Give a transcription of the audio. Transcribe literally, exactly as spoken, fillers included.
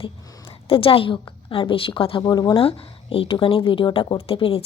তো যাই হোক, আর বেশি কথা বলবো না, এইটুখানি ভিডিওটা করতে পেরেছি।